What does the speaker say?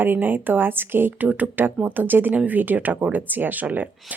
নাই। তো আজকে একটু টুকটাক মতন যেদিন আমি ভিডিওটা করেছি আসলে।